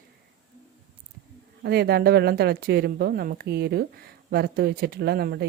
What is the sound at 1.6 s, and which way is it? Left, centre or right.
A woman's voice, right.